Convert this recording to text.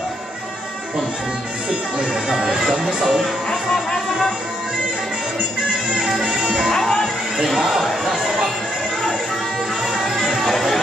ต้องชมศึกเลยนะครับจันทร์เสาร์ เด้งมาหน้าสะบัด